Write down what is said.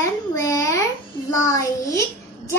Were like.